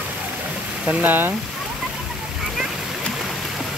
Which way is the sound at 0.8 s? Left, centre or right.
Right.